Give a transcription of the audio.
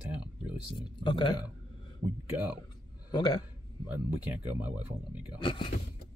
Town really soon. We can go. We go. Okay. And we can't go. My wife won't let me go.